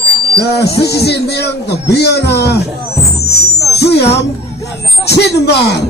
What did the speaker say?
Tæ sa chisien biang ka Biona Suiam, chi number.